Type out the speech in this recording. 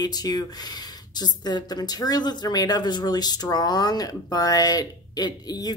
To just the material that they're made of is really strong, but you